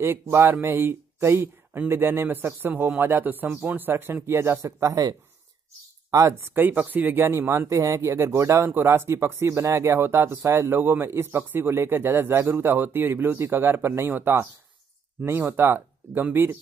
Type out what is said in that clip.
एक बार में ही कई अंडे देने में सक्षम हो मादा तो संपूर्ण संरक्षण किया जा सकता है। आज कई पक्षी विज्ञानी मानते हैं कि अगर गोडावन को राष्ट्रीय पक्षी बनाया गया होता तो शायद लोगों में इस पक्षी को लेकर ज्यादा जागरूकता होती और विलुप्ति कगार पर नहीं होता। गंभीर।